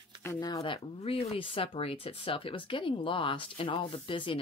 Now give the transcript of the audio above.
And now that really separates itself. It was getting lost in all the busyness.